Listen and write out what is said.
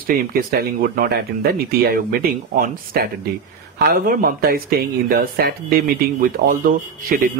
M.K. Stalin would not attend the Niti Aayog meeting on Saturday. However, Mamata is staying in the Saturday meeting with although she did